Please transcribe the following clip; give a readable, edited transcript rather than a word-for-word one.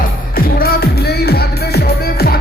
জোড়া তুলেই বাঁধবে সবে।